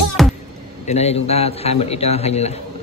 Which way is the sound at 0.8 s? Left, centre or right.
Centre.